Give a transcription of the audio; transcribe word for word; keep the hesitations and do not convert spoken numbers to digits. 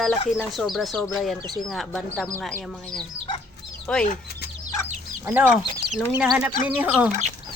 Lalaki ng sobra-sobra yan kasi nga bantam nga yung mga yan. Oy! Ano? Anong hinahanap ninyo?